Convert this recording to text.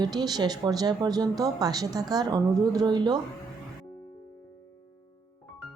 শেষ পর্যায় পর্যন্ত পাশে থাকার অনুরোধ রইল।